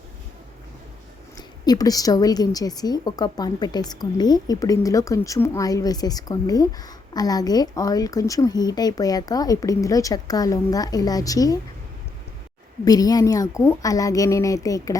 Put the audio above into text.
ఇప్పుడు స్టవ్ వెలిగించేసి ఒక పాన్ పెట్టేసుకోండి. ఇప్పుడు ఇందులో కొంచెం ఆయిల్ వేసేసుకోండి. అలాగే ఆయిల్ కొంచెం హీట్ అయిపోయాక ఇప్పుడు ఇందులో చెక్క, లొంగ, ఇలాచి, బిర్యానీ ఆకు, అలాగే నేనైతే ఇక్కడ.